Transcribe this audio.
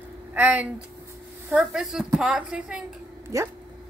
And purpose with Pops, I think? Yep.